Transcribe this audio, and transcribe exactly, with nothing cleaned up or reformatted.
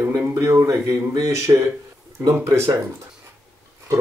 Un embrione che invece non presenta.